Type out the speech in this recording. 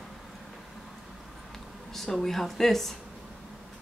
So we have this.